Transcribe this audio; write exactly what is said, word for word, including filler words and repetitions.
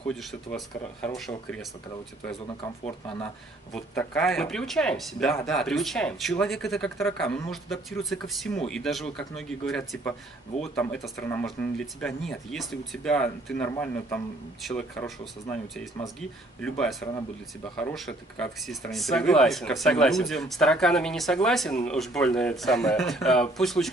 Уходишь с этого хорошего кресла, когда у тебя твоя зона комфорта, она вот такая. Мы приучаем себя. Да, да. Приучаем. Человек это как таракан, он может адаптироваться ко всему. И даже вот как многие говорят, типа, вот там эта страна может не для тебя. Нет, если у тебя, ты нормально, там, человек хорошего сознания, у тебя есть мозги, любая страна будет для тебя хорошая, ты ко всей стране согласен, привыкнешь, ко всем согласен. Людям. С тараканами не согласен, уж больно это самое. Пусть лучше.